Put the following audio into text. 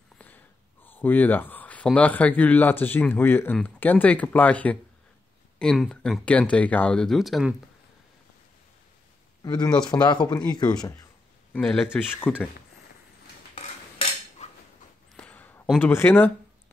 Goeiedag. Vandaag ga ik jullie laten zien hoe je een kentekenplaatje in een kentekenhouder doet. En we doen dat vandaag op een e-cruiser, een elektrische scooter. Om te beginnen